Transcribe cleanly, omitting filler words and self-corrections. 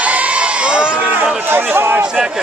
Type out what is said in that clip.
You get another 25 seconds.